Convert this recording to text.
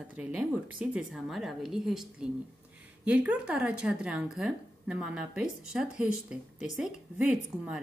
Եմ, որպեսզի ձեզ համար ավելի հեշտ լինի։ Երկրորդ առաջադրանքը նմանապես շատ հեշտ է։ Տեսեք, 6 գումարած։